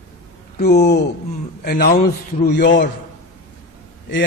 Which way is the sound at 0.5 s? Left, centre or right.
Left.